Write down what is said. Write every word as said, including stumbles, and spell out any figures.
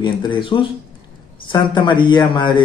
Vientre Jesús. Santa María, Madre